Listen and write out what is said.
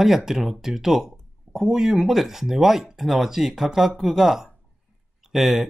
何やってるのっていうと、こういうモデルですね。Y、すなわち価格が、